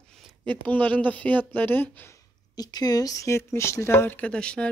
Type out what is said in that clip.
Evet, bunların da fiyatları 270 lira arkadaşlar.